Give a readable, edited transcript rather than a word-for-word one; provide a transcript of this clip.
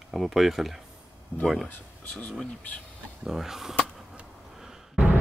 А мы поехали в баню. Давай, созвонимся. Давай.